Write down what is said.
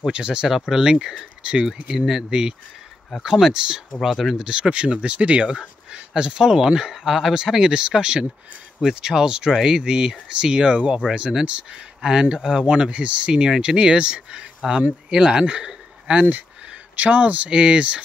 Which, as I said, I'll put a link to in the comments, or rather in the description of this video. As a follow-on, I was having a discussion with Charles Dray, the CEO of Rezonence, and one of his senior engineers, Ilan. And Charles is